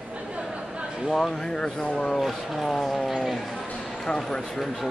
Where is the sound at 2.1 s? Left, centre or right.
Centre.